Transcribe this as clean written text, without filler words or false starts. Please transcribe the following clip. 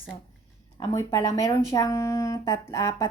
So, amoy pa lang. Meron siyang apat.